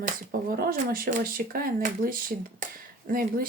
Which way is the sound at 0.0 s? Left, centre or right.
Right.